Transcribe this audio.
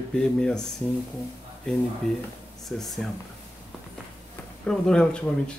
P65 NB60. Gravador relativamente